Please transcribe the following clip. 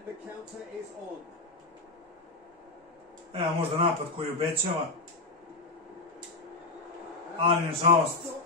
Evo možda napad koji obećava. Ali nažalost.